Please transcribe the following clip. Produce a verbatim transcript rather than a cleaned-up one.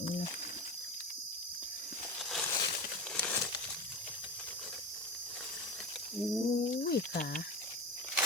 อุ้ยขา